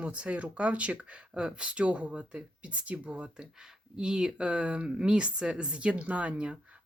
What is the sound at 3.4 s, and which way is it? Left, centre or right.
Speech, centre.